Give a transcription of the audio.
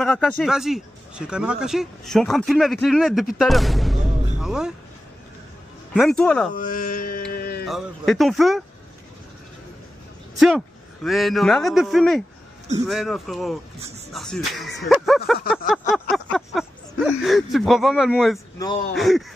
Caméra cachée. Vas-y, c'est caméra cachée. Je suis en train de filmer avec les lunettes depuis tout à l'heure. Ah ouais? Même toi là. Ouais. Ah ouais, frère. Et ton feu? Tiens. Mais non. Mais arrête de fumer. Mais non, frérot. Merci. Tu prends pas mal, mon S. Non.